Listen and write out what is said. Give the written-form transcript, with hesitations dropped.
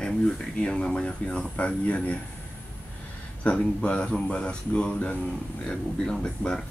MU. Ini yang namanya final kepagian ya, saling balas membalas gol, dan ya gue bilang back Barca.